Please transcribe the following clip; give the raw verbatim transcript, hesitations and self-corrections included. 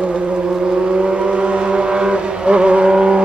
(no speech)